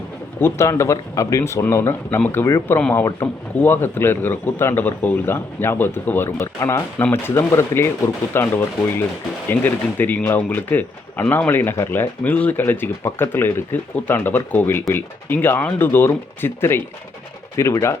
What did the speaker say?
கூத்தாண்டவர் அப்படின்னு சொன்னோன்னு நமக்கு விழுப்புரம் மாவட்டம் கூவாகத்தில் இருக்கிற கூத்தாண்டவர் கோவில் தான் ஞாபகத்துக்கு வரும். ஆனால் நம்ம சிதம்பரத்திலே ஒரு கூத்தாண்டவர் கோயில் இருக்குது. எங்கே இருக்குன்னு தெரியுங்களா உங்களுக்கு? அண்ணாமலை நகரில் மியூசிக் காலேஜுக்கு பக்கத்தில் இருக்குது கூத்தாண்டவர் கோவில். இங்கே ஆண்டுதோறும் சித்திரை திருவிழா.